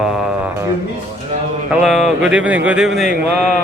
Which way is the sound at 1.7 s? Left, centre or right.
Centre.